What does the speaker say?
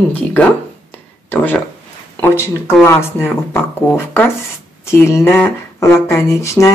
Индиго. Тоже очень классная упаковка, стильная, лаконичная.